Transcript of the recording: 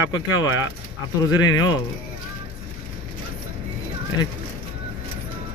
आपका क्या हुआ? आप तो रोजे रहे हो।